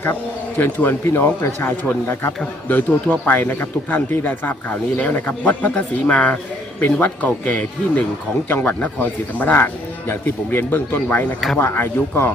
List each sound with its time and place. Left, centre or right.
0.6 s speech: left